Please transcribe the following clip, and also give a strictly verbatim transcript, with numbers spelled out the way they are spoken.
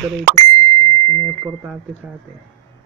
Operating systems. Yun na importante sa atin.